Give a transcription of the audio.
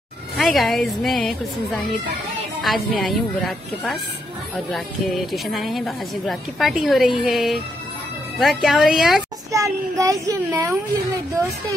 Hi guys, मैं कुलसुम जाहिद। आज मैं आई हूँ बुराक के पास और बुराक के ट्यूशन आए हैं, तो आज बुराक की पार्टी हो रही है। बुराक क्या हो रही है आज? गाइस, ये मैं हूँ, ये मेरे दोस्त है।